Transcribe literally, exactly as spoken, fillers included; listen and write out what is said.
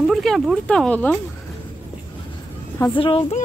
Hamburger burada oğlum. Hazır oldu mu?